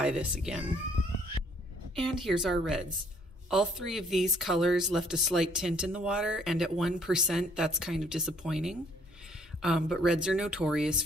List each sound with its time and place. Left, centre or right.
0.0 s speech: centre
2.0 s speech: centre